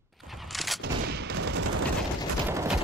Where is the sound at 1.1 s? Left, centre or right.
Right.